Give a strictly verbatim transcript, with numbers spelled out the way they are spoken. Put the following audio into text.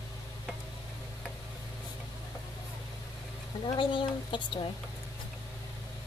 Pag okay na yung texture,